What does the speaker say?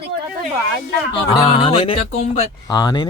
അവിടെയാണ് ഒറ്റക്കൊമ്പൻ. ആനേനെ.